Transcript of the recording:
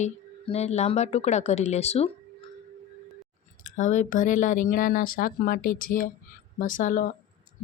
અને લાંબા ટુકડા કરી લેશું. હવે ભરેલા રીંગણાના શાક માટે જે મસાલો.